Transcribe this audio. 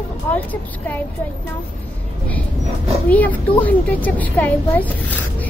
All subscribed right now. We have 200 subscribers.